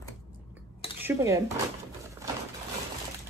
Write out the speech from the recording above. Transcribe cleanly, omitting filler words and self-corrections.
Super good.